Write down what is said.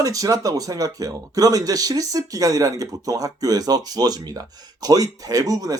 지났다고 생각해요. 그러면 이제 실습 기간이라는 게 보통 학교에서 주어집니다. 거의 대부분의